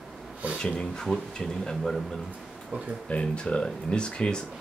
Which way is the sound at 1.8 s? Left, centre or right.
Centre.